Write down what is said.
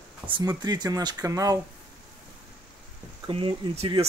Смотрите наш канал. Кому интересно.